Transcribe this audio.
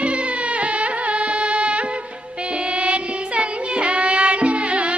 เป็นสัญญาณ